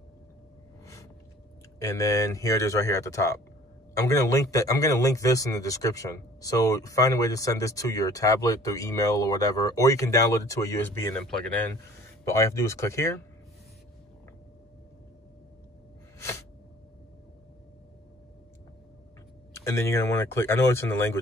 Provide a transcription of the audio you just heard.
And then here it is right here at the top. I'm gonna link this in the description. So find a way to send this to your tablet through email or whatever, or you can download it to a USB and then plug it in. But all you have to do is click here. And then you're gonna wanna click, I know it's in the language.